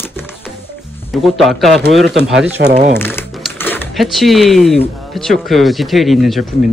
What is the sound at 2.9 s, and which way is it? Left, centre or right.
Crumpling, centre.